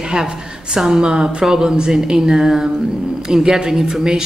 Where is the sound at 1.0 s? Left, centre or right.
Centre.